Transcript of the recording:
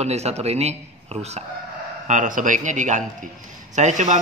Kondensator ini rusak. Harus sebaiknya diganti. Saya coba.